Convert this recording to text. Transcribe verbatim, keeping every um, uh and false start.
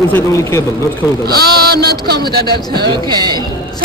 Inside only cable, not come with adapter. Oh, not come with adapter. Okay.